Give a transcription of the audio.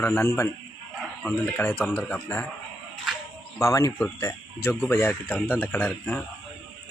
நண்பன் வந்து இந்த கடையை திறந்துருக்காப்புல. பவானிபூர்கிட்ட ஜொக்கு பஜார்கிட்ட வந்து அந்த கடை இருக்குது.